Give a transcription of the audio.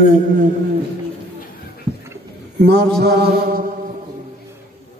مہر صاحب۔